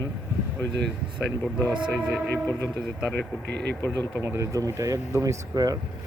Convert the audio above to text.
ওই যে সাইনবোর্ড দেওয়া আছে, এই যে এই পর্যন্ত যে তারের খুঁটি, এই পর্যন্ত আমাদের জমিটা একদম স্কোয়ার।